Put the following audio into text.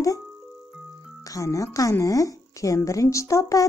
Qani, qani, kim birinchi topadi?